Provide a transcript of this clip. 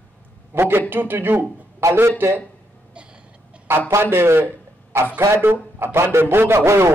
Bogetutu juu, alete apande avocado, apande mboga, wewe.